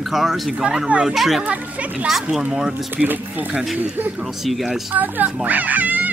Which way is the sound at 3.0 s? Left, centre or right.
Right.